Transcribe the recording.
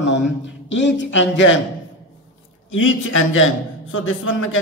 Each enzyme. So this one.